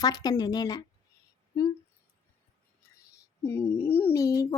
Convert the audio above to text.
ฟัดกันอยู่นี่แหละ มี